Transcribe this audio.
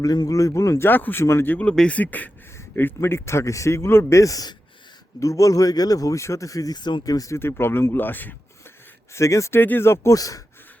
প্রবলেমগুলোই বলুন, যা খুশি, মানে যেগুলো বেসিক এরিথমেটিক থাকে সেইগুলোর বেস দুর্বল হয়ে গেলে ভবিষ্যতে ফিজিক্স এবং কেমিস্ট্রিতে এই প্রবলেমগুলো আসে। Second stage is of course.